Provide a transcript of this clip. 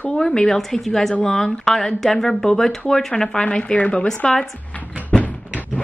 Tour. Maybe I'll take you guys along on a Denver boba tour, trying to find my favorite boba spots.